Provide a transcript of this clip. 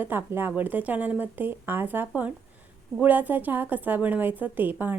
आपल्या आवडत्या चॅनलमध्ये. आज आपण गुळाचा चहा कसा बनवायचा ते पाहणार.